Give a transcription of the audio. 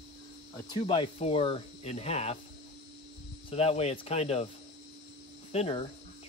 A 2x4 in half, so that way it's kind of thinner.